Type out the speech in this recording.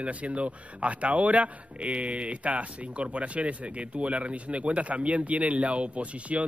Haciendo hasta ahora. Estas incorporaciones que tuvo la rendición de cuentas también tienen la oposición.